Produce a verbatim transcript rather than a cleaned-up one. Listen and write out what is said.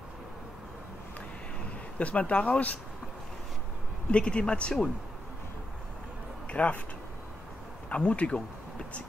Dass man daraus Legitimation, Kraft, Ermutigung bezieht.